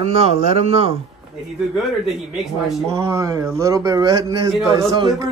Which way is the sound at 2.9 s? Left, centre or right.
Centre.